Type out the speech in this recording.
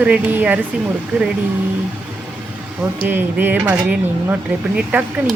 Ready, அரிசி முறுக்கு ready. Okay, இதே மாதிரியே நீங்களும் ட்ரை பண்ணி டக்குன்னு.